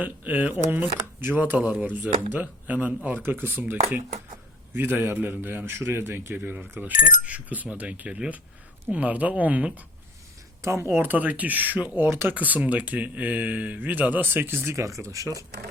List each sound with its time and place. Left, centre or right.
0.0 s a man's voice: right
10.6 s speech: right
10.8 s speech: right
14.7 s speech: right
15.0 s speech: right